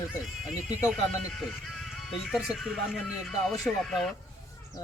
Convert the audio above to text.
मिळतंय आणि टिकाऊ कांदा निघतोय. तर इतर शेतकरी बांधवांनी एकदा अवश्य वापरावं.